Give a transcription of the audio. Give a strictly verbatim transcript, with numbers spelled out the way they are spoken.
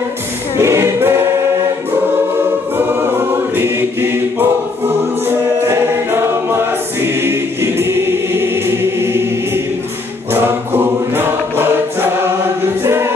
Nipe nguvu, ni kipofu tena masikini, kwako napata vyote.